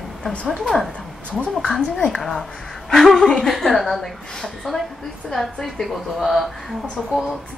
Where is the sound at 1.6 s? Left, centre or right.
Left.